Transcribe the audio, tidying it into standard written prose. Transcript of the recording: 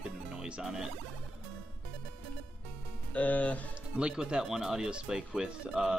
The noise on it. Like with that one audio spike with